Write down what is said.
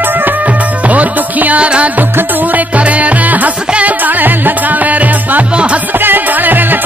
ओ दुखियारा दुख दूर करे रे, हंस के गले लगावे रे बाबो, हंस के गले।